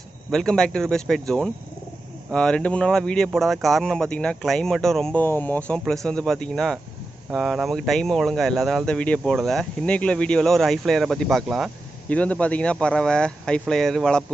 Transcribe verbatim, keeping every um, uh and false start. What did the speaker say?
Welcome back to Rupesh Pet Zone. ரெண்டு மூணு நாளாக வீடியோ போடாத காரணம் பார்த்தீங்கன்னா கிளைமேட்டும் ரொம்ப மோசம். ப்ளஸ் வந்து பார்த்தீங்கன்னா நமக்கு டைமும் ஒழுங்காக இல்லை, அதனால தான் வீடியோ போடலை. இன்றைக்குள்ள வீடியோவில் ஒரு ஹை ஃப்ளையரை பற்றி பார்க்கலாம். இது வந்து பார்த்தீங்கன்னா பறவை, ஹை ஃப்ளையர், வளர்ப்பு.